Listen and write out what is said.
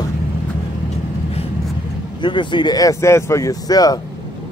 You can see the SS for yourself.